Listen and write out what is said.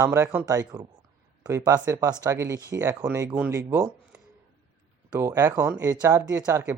আমরা এখন তাই করব। তো এই 5-এর 5টা আগে লিখি, এখন এই গুণ লিখব। তো এখন এই 4 দিয়ে 4কে।